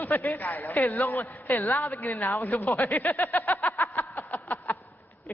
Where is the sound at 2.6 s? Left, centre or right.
Left.